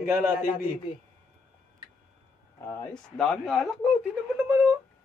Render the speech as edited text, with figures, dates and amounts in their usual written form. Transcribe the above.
Gala TV. Ayos, dami alak no. Tingnan mo naman oh.